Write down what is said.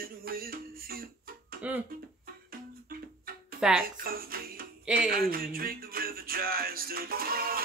Facts. Hey.